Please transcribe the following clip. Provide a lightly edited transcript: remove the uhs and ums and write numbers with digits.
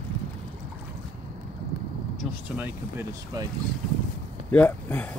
Just to make a bit of space. Yeah.